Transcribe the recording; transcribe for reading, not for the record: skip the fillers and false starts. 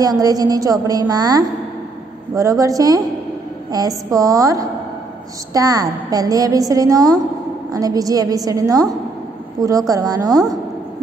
અંગ્રેજીની ચોપડીમાં, બરોબર છે? S four star, પહેલી એબીસીડીનો અને બીજી એબીસીડીનો પૂરો કરવાનો.